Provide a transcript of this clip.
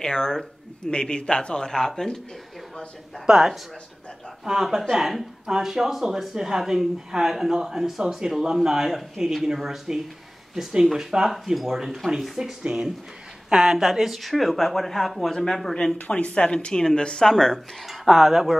Error, maybe that's all that happened. It was, in fact, the rest of that document. But then she also listed having had an associate alumni of Acadia University Distinguished Faculty Award in 2016. And that is true, but what had happened was I remembered in 2017 in the summer that we